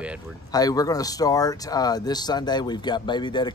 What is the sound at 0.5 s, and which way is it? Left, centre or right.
Speech, centre.